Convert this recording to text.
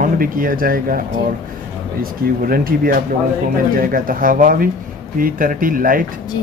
भी किया जाएगा और इसकी वारंटी भी आप लोगों को मिल जाएगा। तो हुआवेई P30 Lite।